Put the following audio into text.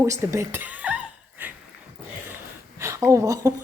Is the bed? Oh, wow.